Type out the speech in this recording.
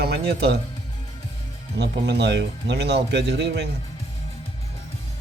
Монета, напоминаю, номінал 5 гривень.